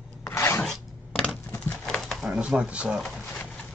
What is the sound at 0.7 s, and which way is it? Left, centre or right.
Rub, centre.